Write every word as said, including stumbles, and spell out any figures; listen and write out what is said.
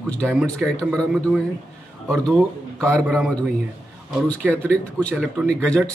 कुछ डायमंड्स के आइटम बरामद हुए हैं और दो कार बरामद हुई हैं और उसके अतिरिक्त कुछ इलेक्ट्रॉनिक गैजेट्स।